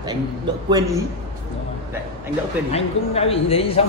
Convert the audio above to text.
Để anh đỡ quên ý. Đấy, anh đỡ quên ý. Anh cũng đã bị như thế xong.